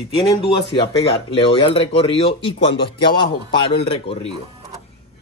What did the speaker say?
Si tienen dudas si va a pegar, le doy al recorrido y cuando esté abajo paro el recorrido.